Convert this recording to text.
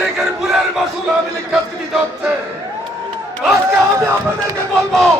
লীগের ভুলের মাসুল আওয়ামী লীগকে আজকে দিতে হচ্ছে। আজকে আমি আপনাদেরকে বলবো।